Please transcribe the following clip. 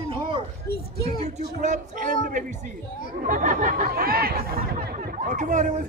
Horse. The two clubs and the baby seat. Yes! Oh, come on, it was.